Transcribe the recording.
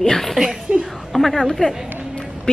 Oh my God, look at that.